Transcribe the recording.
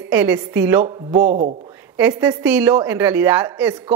El estilo boho. Este estilo en realidad es